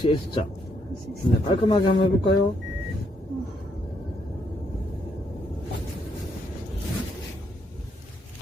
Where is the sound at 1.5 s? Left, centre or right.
Left.